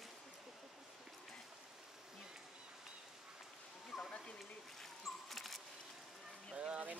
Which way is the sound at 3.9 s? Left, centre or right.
Centre.